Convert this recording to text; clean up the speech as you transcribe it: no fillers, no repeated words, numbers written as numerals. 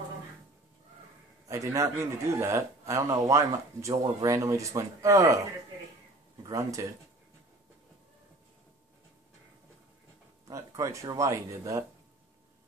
I did not mean to do that. I don't know why Joel randomly just went, ugh! Grunted. Not quite sure why he did that.